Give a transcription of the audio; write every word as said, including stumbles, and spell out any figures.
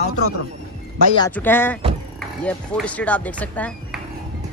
उतरो उतरो भाई, आ चुके हैं। ये फूड स्ट्रीट आप देख सकते हैं।